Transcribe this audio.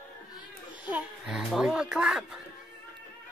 Oh, clap.